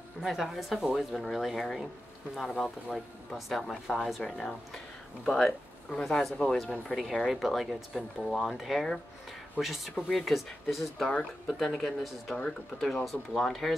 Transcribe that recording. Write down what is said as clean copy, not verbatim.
My thighs have always been really hairy. I'm not about to like bust out my thighs right now, but my thighs have always been pretty hairy, but like it's been blonde hair, which is super weird because this is dark, but then again this is dark, but there's also blonde hairs.